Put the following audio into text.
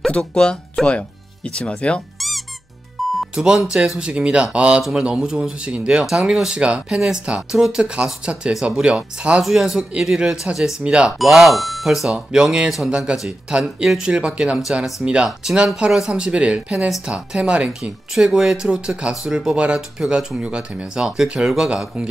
구독과 좋아요 잊지 마세요. 두 번째 소식입니다. 아, 정말 너무 좋은 소식인데요. 장민호 씨가 팬앤스타 트로트 가수 차트에서 무려 4주 연속 1위를 차지했습니다. 와우! 벌써 명예의 전당까지 단 일주일밖에 남지 않았습니다. 지난 8월 31일 팬앤스타 테마 랭킹 최고의 트로트 가수를 뽑아라 투표가 종료가 되면서 그 결과가 공개.